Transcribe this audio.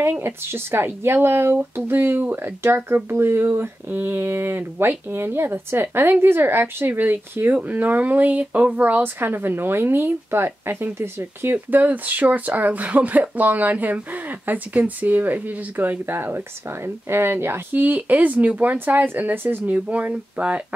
It's just got yellow, blue, a darker blue, and white, and yeah, that's it. I think these are actually really cute. Normally, overalls kind of annoy me, but I think these are cute. Those shorts are a little bit long on him, as you can see, but if you just go like that, it looks fine. And yeah, he is newborn size, and this is newborn, but